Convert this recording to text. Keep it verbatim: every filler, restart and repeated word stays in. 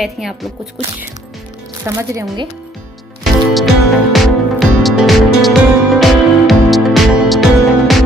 I think आप लोग कुछ कुछ समझ रहे होंगे।